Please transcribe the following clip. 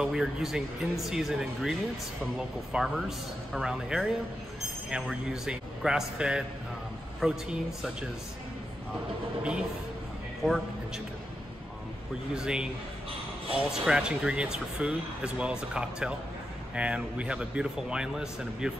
We are using in-season ingredients from local farmers around the area, and we're using grass-fed proteins such as beef, pork, and chicken. We're using all scratch ingredients for food as well as a cocktail, and we have a beautiful wine list and a beautiful